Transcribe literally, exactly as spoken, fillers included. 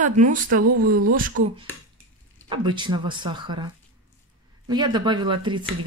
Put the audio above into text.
Одну столовую ложку обычного сахара. Но я добавила тридцать.